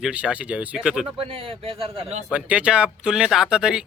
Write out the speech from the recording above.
150 अशी ज्यावेळेस विकत होते. पूर्णपणे बेजार झाला. पण त्याच्या तुलनेत आता तरी.